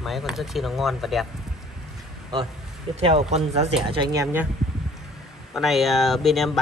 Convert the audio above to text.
Máy còn rất chi là ngon và đẹp. Rồi, tiếp theo con giá rẻ cho anh em nhé. Con này bên em bán.